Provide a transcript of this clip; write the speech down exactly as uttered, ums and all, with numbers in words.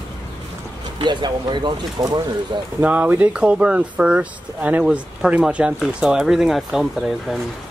You guys got one more you're going to, Colburn, or is that? No, we did Colburn first, and it was pretty much empty, so everything I filmed today has been